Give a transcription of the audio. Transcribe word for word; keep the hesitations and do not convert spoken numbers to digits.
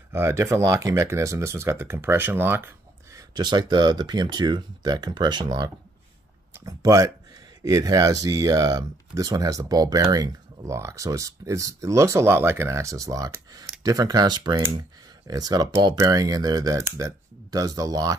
Uh, different locking mechanism. This one's got the compression lock, just like the, the P M two, that compression lock. But it has the, um, this one has the ball bearing lock. So it's, it's it looks a lot like an Axis lock. Different kind of spring. It's got a ball bearing in there that, that does the lock.